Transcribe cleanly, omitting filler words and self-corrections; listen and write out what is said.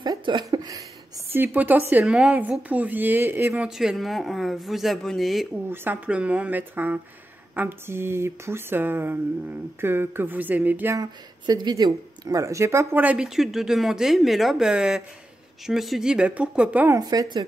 Fait, si potentiellement vous pouviez éventuellement vous abonner ou simplement mettre un petit pouce que vous aimez bien cette vidéo. Voilà, j'ai pas pour l'habitude de demander, mais là, je me suis dit, pourquoi pas en fait.